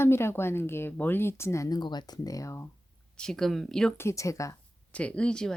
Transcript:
이라고 하는 게 멀리 있진 않는 것 같은데요. 지금 이렇게 제가 제 의지와